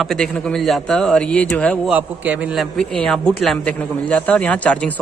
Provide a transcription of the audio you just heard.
पे देखने को मिल जाता है। और ये जो है वो आपको कैबिन लैंप भी, यहाँ बूट लैंप देखने को मिल जाता है। और यहाँ चार्जिंग।